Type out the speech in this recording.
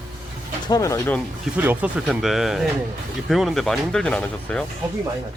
처음에는 이런 기술이 없었을 텐데 네네. 이게 배우는데 많이 힘들진 않으셨어요? 겁이 많이 났죠.